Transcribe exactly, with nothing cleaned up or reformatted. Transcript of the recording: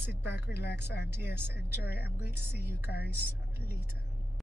Sit back, relax, and yes, enjoy. I'm going to see you guys later.